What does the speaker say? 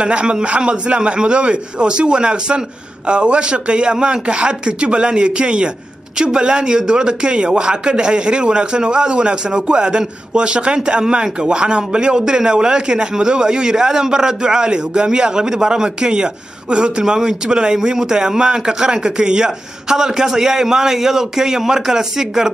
Axmed Maxamed Islaan Axmedoobe oo si wanaagsan uga shaqeeyay ammaanka xadka Jubbaland iyo Kenya. Jubbaland iyo dowladda Kenya waxaa ka dhexeeya xiriir wanaagsan oo aad u wanaagsan oo ku aadan wada shaqaynta ammaanka. Waxaan hambalyo u diraynaa walaalkeena Axmedoobe, ayuu yidhi Aadan Barre Ducaale, hogaamiyaha aqlabiyadda baarlamaanka Kenya. Wuxuu tilmaamay in Jubbaland ay muhiim u tahay ammaanka qaranka Kenya. Hadalkaas ayaa imaanaya iyadoo Kenya mar kale si.